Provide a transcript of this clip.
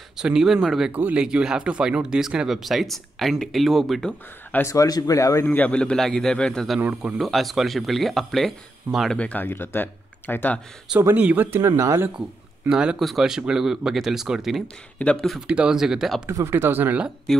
So ನೀವೇನು ಮಾಡಬೇಕು, like you will have to find out these kind of websites and ಎಲ್ಲಿ ಹೋಗ್ಬಿಟ್ಟು ಆ ಸ್ಕಾಲರ್ಶಿಪ್ಗಳು ಯಾವ್ಯಾವ ನಿಮಗೆ ಅವೈಲೇಬಲ್ ಆಗಿದ್ದಾವೆ ಅಂತ ನೋಡಿಕೊಂಡು ಆ ಸ್ಕಾಲರ್ಶಿಪ್ಗಳಿಗೆ ಅಪ್ಲೈ ಮಾಡಬೇಕಾಗಿರುತ್ತೆ, ಆಯಿತಾ? ಸೊ ಬನ್ನಿ, ಇವತ್ತಿನ ನಾಲ್ಕು ಸ್ಕಾಲರ್ಶಿಪ್ಗಳ ಬಗ್ಗೆ ತಿಳಿಸ್ಕೊಡ್ತೀನಿ. ಇದು ಅಪ್ ಟು 50,000 ಸಿಗುತ್ತೆ. ಅಪ್ ಟು 50,000 ಅಲ್ಲ, ನೀವು.